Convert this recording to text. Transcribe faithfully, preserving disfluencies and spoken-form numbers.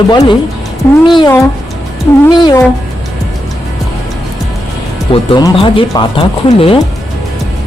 বলে মিও মিও। প্রথম ভাগে পাতা খুলে।